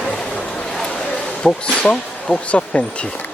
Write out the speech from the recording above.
복서 팬티.